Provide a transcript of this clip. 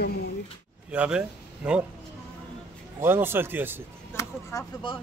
يابا نور، وين وصلتي هسه؟ ناخذ حافظات.